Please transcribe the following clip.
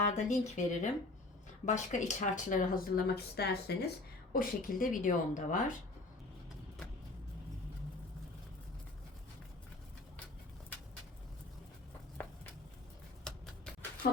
Link veririm. Başka iç harçları hazırlamak isterseniz o şekilde videom da var.